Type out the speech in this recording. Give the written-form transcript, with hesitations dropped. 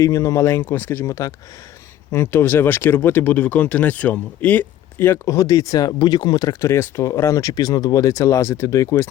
Порівняно маленького, скажімо так, то вже важкі роботи буду виконувати на цьому. І як годиться будь-якому трактористу, рано чи пізно доводиться лазити до якогось.